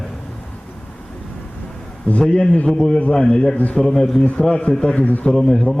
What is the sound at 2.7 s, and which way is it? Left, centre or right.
Speech, centre.